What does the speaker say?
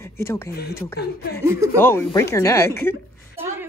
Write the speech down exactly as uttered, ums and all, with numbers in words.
It's okay, it's okay. Oh, you break your neck.